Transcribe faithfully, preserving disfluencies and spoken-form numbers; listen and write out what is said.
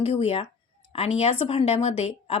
घेऊया आणि याच भांड्यामध्ये.